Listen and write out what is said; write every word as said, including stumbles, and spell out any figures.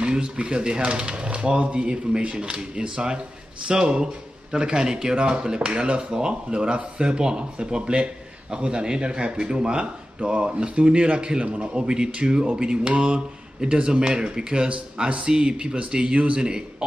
Use because they have all the information, okay, inside. So တတခိုင်နေကေရာပလေပရလဖောလောရာသပေါ်နော်သပေါ် black အခုတနေတတခိုင်ပွေတော့မှာတော့နသူနေရခဲလမနော် O B D two, O B D one, it doesn't matter because I see people stay using it.